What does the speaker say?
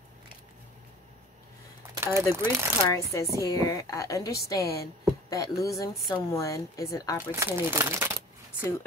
The grief card says here, I understand that losing someone is an opportunity to